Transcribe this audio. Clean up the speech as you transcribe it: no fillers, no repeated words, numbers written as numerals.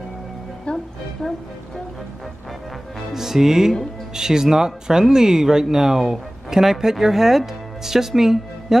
See? She's not friendly right now. Can I pet your head? It's just me. Yeah?